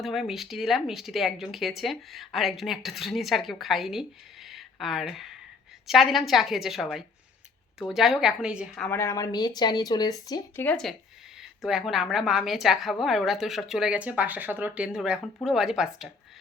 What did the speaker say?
প্রথমে মিষ্টি দিলাম, মিষ্টিতে একজন খেয়েছে আর একজন একটা তুলে নিয়েছে, আর কেউ খাইনি। আর চা দিলাম, চা খেয়েছে সবাই। তো যাই হোক, এখন এই যে আমার আর আমার মেয়ের চা নিয়ে চলে এসেছি, ঠিক আছে। তো এখন আমরা মা মেয়ে চা খাবো, আর ওরা তো সব চলে গেছে। 5টা 17 ট্রেন ধরবো, এখন পুরো বাজে 5টা।